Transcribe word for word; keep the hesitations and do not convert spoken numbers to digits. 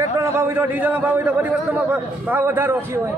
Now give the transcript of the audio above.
પેટ્રોલનો ભાવ વધ્યો, ડીઝલનો ભાવ વધ્યો, બધી વસ્તુમાં ભાવ વધારો થયો.